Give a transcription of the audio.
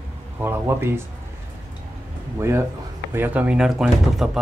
Hola, guapis. Voy a caminar con estos zapatos.